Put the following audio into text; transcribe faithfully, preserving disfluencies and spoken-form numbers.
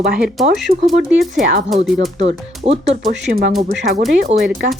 প্রবাহের পর সুখবর দিয়েছে আবহাওয়া অধিদপ্তর। উত্তর পশ্চিম বঙ্গোপসাগরে ও এর কাছে।